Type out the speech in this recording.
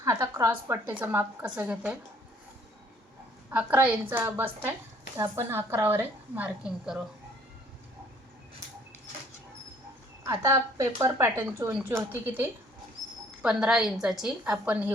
आता क्रॉस पट्टीचं माप कसं घेते? 11 इंच बसतंय, तर आपण 11वर एक मार्किंग करू. आता पेपर पॅटर्नची उंची होती किती? 15 इंचाची. आपण ही.